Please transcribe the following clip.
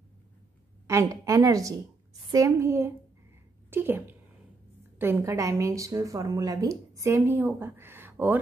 And energy same ही है, ठीक है। तो इनका डायमेंशनल फार्मूला भी सेम ही होगा। और।